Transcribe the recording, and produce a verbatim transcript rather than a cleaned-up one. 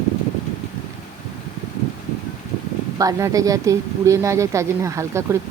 বাটনাটা যাতে পুড়ে না যায় তার জন্য হালকা করে।